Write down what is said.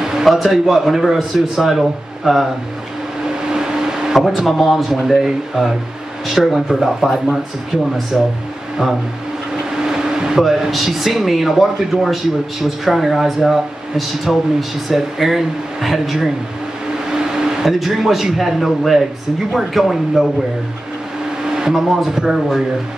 I'll tell you what, whenever I was suicidal, I went to my mom's one day, struggling for about 5 months of killing myself. But she seen me, and I walked through the door, and she was crying her eyes out, and she told me, she said, "Aaron, I had a dream. And the dream was you had no legs, and you weren't going nowhere." And my mom's a prayer warrior.